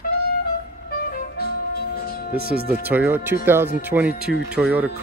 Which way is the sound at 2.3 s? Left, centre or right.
Right.